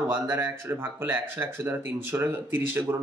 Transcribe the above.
1 দ্বারা 100 ভাগ করলে 100, 100 দ্বারা 330 গুণন।